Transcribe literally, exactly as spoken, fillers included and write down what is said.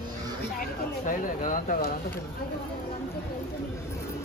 Side అదంతా అదంతా.